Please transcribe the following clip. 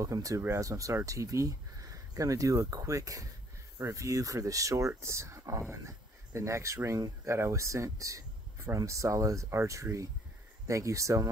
Welcome to Razmafzar TV. Gonna do a quick review for the shorts on the next ring that I was sent from Sala's Archery. Thank you so much.